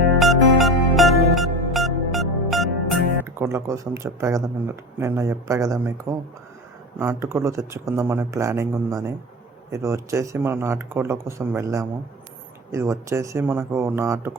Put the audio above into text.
నాటుకోళ్ళ కోసం చెప్పా కదా, నిన్న చెప్పా కదా మీకు నాటుకోళ్ళు తెచ్చుకుందామనే ప్లానింగ్ ఉందని. ఇది వచ్చేసి మన నాటుకోళ్ళ కోసం వెళ్ళాము. ఇది వచ్చేసి మనకు నాటు.